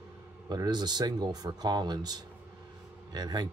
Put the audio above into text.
But it is a single for Collins. And Hank